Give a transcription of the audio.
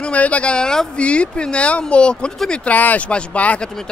No meio da galera VIP, né, amor? Quando tu me traz pras barcas, tu me